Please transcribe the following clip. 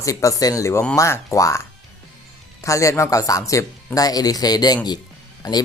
30%หรือว่ามากกว่า ถ้าเลือดมากกว่า 30 ได้ ATK เด้งอีก อันนี้